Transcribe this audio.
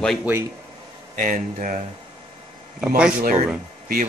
Lightweight and A bicycle modularity. Rim. Be